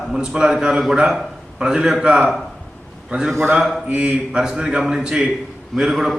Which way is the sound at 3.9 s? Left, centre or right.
Centre.